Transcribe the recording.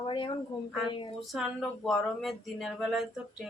এখন ঘুম আর প্রচণ্ড গরমের দিনের বেলায় তো।